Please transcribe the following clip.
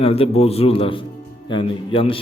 Genelde bozdururlar. Yani yanlış.